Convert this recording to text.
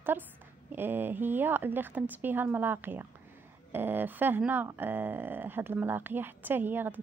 الضرس هي اللي خدمت بها الملاقيه. فهنا هاد الملاقيه حتى هي غادي.